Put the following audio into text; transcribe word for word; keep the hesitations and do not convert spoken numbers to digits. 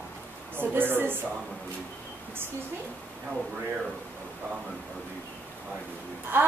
So this is, How rare or common are these? Excuse me? How rare or common are these eye diseases?